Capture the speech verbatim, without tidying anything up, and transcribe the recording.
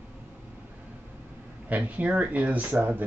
And here is uh, the